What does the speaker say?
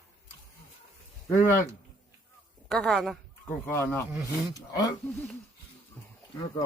Привет, Кохана. Кохана.